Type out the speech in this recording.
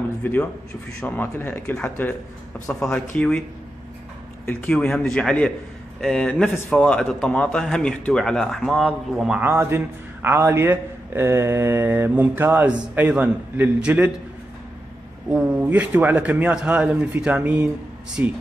بالفيديو، شوف شلون ماكلها اكل، حتى بصفها كيوي. الكيوي هم نجي عليه نفس فوائد الطماطة، هم يحتوي على احماض ومعادن عالية، ممتاز أيضا للجلد، ويحتوي على كميات هائلة من الفيتامين سي.